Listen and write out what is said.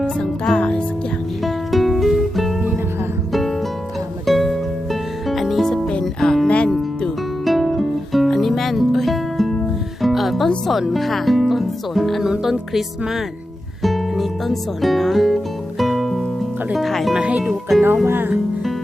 สังก้าอะไรสักอย่างนี่แหละ นี่นะคะ พามาดู อันนี้จะเป็นmänty อันนี้แม่นเอ้ย ต้นสนค่ะ ต้นสน อันนู้นต้นคริสต์มาส อันนี้ต้นสนเนาะ ก็เลยถ่ายมาให้ดูกันเนาะว่า